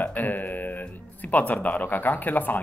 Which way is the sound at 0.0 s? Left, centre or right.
Left.